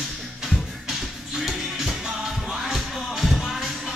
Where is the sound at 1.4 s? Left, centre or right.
Centre.